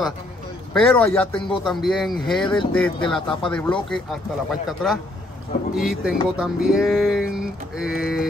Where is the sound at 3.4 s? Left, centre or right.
Centre.